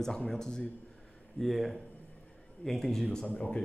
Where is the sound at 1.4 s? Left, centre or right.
Centre.